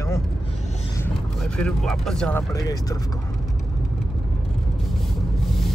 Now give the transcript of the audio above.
हूँ, मैं फिर वापस जाना पड़ेगा इस तरफ को।